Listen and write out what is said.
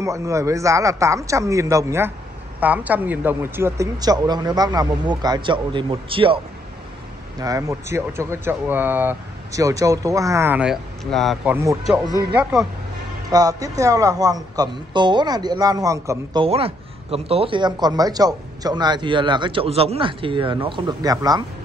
Mọi người với giá là 800.000 đồng nhá. 800.000 đồng là chưa tính chậu đâu. Nếu bác nào mà mua cái chậu thì 1 triệu. Đấy, 1 triệu cho cái chậu Triều Châu Tố Hà này là còn một chậu duy nhất thôi. Tiếp theo là Hoàng Cẩm Tố này, Địa Lan Hoàng Cẩm Tố này. Cẩm Tố thì em còn mấy chậu. Chậu này thì là cái chậu giống này thì nó không được đẹp lắm.